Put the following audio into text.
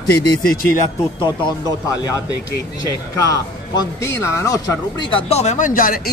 Di Sicilia a tutto tondo, taliati chi c'è ccà. Continua la nostra rubrica dove mangiare.